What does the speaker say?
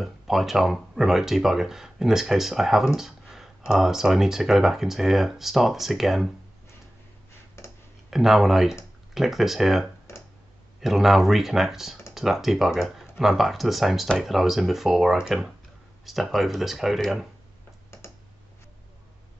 PyCharm remote debugger. In this case, I haven't. So I need to go back into here, start this again. And now when I click this here, it'll now reconnect to that debugger, and I'm back to the same state that I was in before, where I can step over this code again.